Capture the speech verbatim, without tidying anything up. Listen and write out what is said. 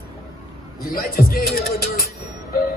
We might just get hit with the.